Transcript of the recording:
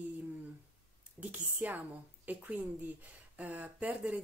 Di chi siamo e quindi perdere.